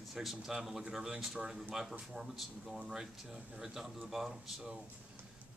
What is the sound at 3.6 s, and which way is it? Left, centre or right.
A man's voice, centre.